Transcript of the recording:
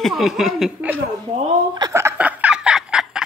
How hard you threw that ball?